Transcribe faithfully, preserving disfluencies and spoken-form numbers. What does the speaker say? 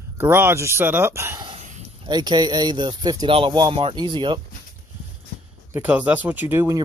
Garage is set up, A K A the fifty dollar Walmart Easy Up, because that's what you do when you're